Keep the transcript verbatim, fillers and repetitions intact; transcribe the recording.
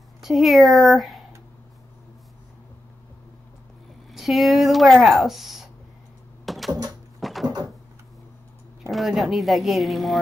To here, to the warehouse. I really don't need that gate anymore.